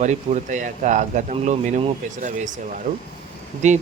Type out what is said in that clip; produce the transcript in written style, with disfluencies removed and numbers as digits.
వరి పూర్తయ్యాక గతంలో మినుము, పెసర వేసేవారు.